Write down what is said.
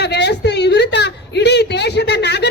ವ್ಯವಸ್ಥೆ ವಿರುದ್ಧ ಇಡೀ ದೇಶದ ನಾಗರಿಕ.